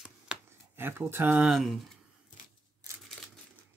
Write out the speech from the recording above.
Appletun.